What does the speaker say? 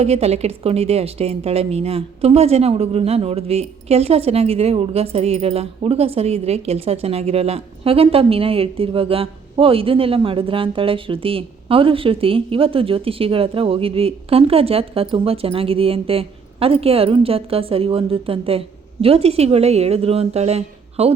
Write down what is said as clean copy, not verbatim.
ಬಗ್ಗೆ ತಲೆ ಕೆಡಿಸ್ಕೊಂಡಿದ್ದೆ ಅಷ್ಟೇ ಅಂತಾಳೆ ಮೀನಾ. ತುಂಬ ಜನ ಹುಡುಗರನ್ನ ನೋಡಿದ್ವಿ, ಕೆಲಸ ಚೆನ್ನಾಗಿದ್ರೆ ಹುಡುಗ ಸರಿ ಇರಲ್ಲ, ಹುಡುಗ ಸರಿ ಇದ್ರೆ ಕೆಲಸ ಚೆನ್ನಾಗಿರಲ್ಲ ಹಾಗಂತ ಮೀನಾ ಹೇಳ್ತಿರುವಾಗ, ಓ ಇದನ್ನೆಲ್ಲ ಮಾಡಿದ್ರಾ ಅಂತಾಳೆ ಶ್ರುತಿ. ಹೌದು ಶ್ರುತಿ, ಇವತ್ತು ಜ್ಯೋತಿಷಿಗಳ ಹತ್ರ ಹೋಗಿದ್ವಿ, ಕನಕ ಜಾತಕ ತುಂಬ ಚೆನ್ನಾಗಿದೆಯಂತೆ, ಅದಕ್ಕೆ ಅರುಣ್ ಜಾತಕ ಸರಿ ಹೊಂದುತ್ತಂತೆ, ಜ್ಯೋತಿಷಿಗಳೇ ಹೇಳಿದ್ರು ಅಂತಾಳೆ. ಹೌದು.